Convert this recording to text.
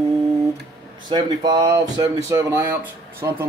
75, 77 amps, something